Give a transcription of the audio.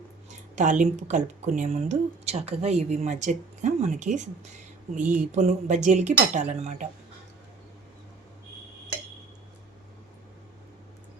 తాలింపు కలుపుకునే ముందు చక్కగా ఇవి మధ్యగా మనకి ఈ బజ్జీలకి పట్టాలన్నమాట.